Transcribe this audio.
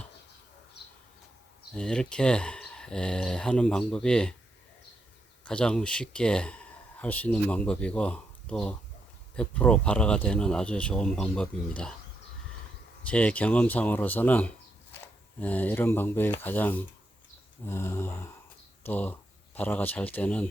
이렇게 하는 방법이 가장 쉽게 할 수 있는 방법이고 또 100% 발아가 되는 아주 좋은 방법입니다. 제 경험상으로서는 이런 방법이 가장 또 발아가 잘 되는.